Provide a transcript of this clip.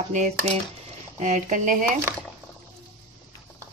आपने इसमें ऐड करने हैं।